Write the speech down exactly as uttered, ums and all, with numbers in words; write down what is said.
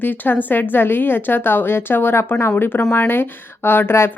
छान सेट झाली. याच्यात याच्यावर आपण आवडीप्रमाणे ड्राय.